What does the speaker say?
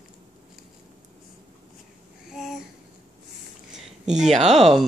Yum.